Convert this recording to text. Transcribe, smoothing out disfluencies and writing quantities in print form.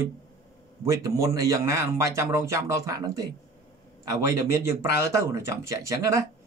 វេទមន្តអីយ៉ាងណា មិនបាច់ចាំរងចាំដល់ថ្នាក់ហ្នឹងទេ។ អ្វីដែលមានយើងប្រើទៅ នៅចាំបញ្ជាក់អញ្ចឹងណា។